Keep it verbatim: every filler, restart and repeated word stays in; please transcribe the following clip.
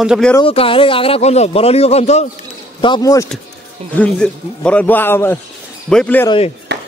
कौन सा प्लेयर हो? कहाँ है आगरा? कौन सा बरौली को कौन सा टॉप मोस्ट वही प्लेयर हो ये।